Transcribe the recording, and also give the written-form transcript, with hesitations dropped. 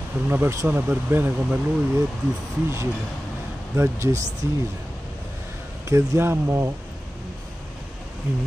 Per una persona per bene come lui è difficile da gestire. Chiediamo in